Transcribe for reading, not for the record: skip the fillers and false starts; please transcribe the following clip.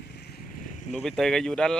หนูใบเตยก็อยู่ด้าน